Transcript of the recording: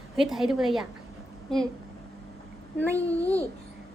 เฮ้ยแต่ให้ดูเลยอย่าง นี่ นี่